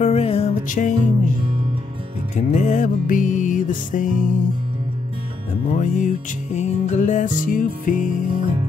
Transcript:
Ever change, we can never be the same. The more you change, the less you feel.